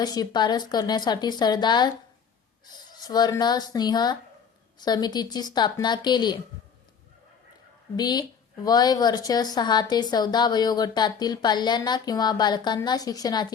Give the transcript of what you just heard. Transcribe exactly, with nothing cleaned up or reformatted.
शिफारस करण्यासाठी सरदार स्वर्ण सिंह समितीची स्थापना केली. बी. वय वर्ष सहा ते चौदा वयोगटातील पाल्यांना किंवा बालकांना शिक्षणाची.